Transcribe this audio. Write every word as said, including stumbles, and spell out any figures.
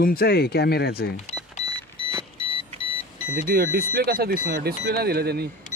तुमचं आहे कॅमेऱ्याचं आहे. म्हणजे डिस्प्ले कसा दिसणार? डिस्प्ले नाही दिला त्यांनी.